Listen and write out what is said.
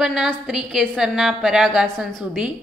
સ્ત્રીકેસરના પરાગાસન સુધી.